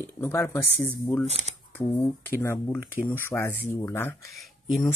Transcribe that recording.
Nou pral pran 6 boul pou ou ke nan boul ke nou chwazi yo la. E nou.